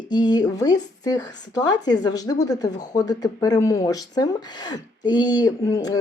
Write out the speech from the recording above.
І ви з цих ситуацій завжди будете виходити переможцем. І